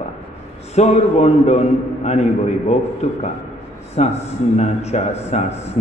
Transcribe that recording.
सोर वंडोन आनी वैभव तुका सासनाच्या सासना.